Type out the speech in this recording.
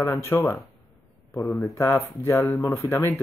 La anchova por donde está ya el monofilamento